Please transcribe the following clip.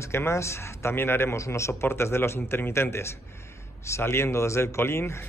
¿Qué más? También haremos unos soportes de los intermitentes saliendo desde el colín.